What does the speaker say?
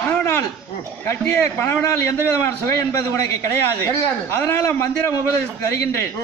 கணவனால் கட்டிய கணவனால் எந்த விதமான சுகம் என்பது உனக்கு கிடையாது. அதனால மந்திரம் உபதேசித்து தருகின்றேன்.